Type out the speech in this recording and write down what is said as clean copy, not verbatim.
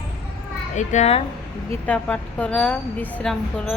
এটা গীতা পাঠ করা, বিশ্রাম করা।